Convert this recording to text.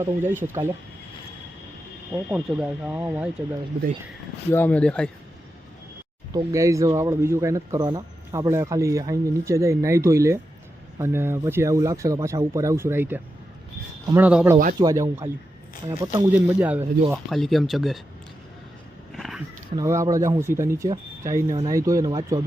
તો હું જઈશ જ કાલે. કોણ કોણ ચગાવે છે? હા, વાય ચગાવે છે બધા, જો અમે દેખાય. તો ગાઈઝ, હવે આપણે બીજું કાંઈ નથી કરવાના. આપણે ખાલી અહીં નીચે જઈ નાહી ધોઈ લે અને પછી આવું લાગશે તો પાછા ઉપર આવશું રાતે. હમણાં તો આપણે વાંચવા જાઉં ખાલી. અને પતંગ જઈને મજા આવે છે, જો ખાલી કેમ ચગે છે. અને હવે આપણે જાઉં સીધા નીચે જઈને નાહી ધોઈ અને વાંચવા.